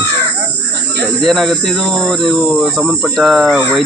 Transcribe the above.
ಇದೇನಾಗುತ್ತೆ, ಇದು ನೀವು ಸಂಬಂಧಪಟ್ಟ ವೈದ್ಯ.